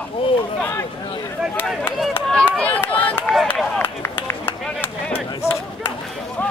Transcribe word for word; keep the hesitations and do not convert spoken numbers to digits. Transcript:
Oh,